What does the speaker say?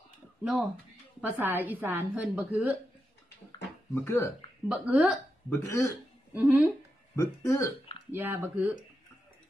No ภาษาอีสานเฮินบักฮือ Mugga. บักอื้อ Bug. อือหือ Bug. ยาบักฮือ.